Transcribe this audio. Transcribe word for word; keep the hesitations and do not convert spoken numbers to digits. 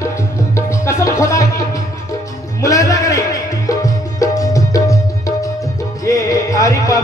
कसम खुदा की, मुलाहिजा करें। ये आरिफ।